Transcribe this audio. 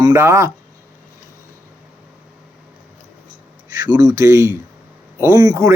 আমরা শুরুতেই অঙ্কুর।